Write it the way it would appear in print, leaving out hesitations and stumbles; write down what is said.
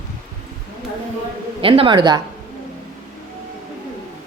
ಎಂತ ಮಾಡುದಾ?